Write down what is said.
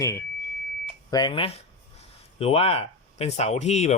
นี่ แรงนะ หรือว่าเป็นเสาที่แบบ